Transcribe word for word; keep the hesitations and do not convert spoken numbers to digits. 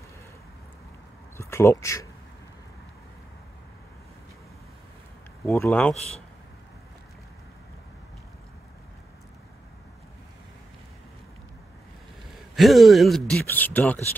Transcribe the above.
The clutch. Woodlouse. Here in the deepest, darkest